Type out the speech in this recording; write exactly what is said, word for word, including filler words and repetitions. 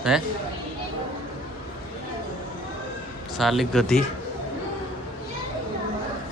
હે સાલી ગધી.